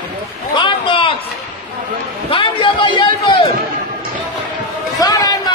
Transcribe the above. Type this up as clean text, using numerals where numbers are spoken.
Godt, Max! Kom hjem og hjælpe! Sådan,.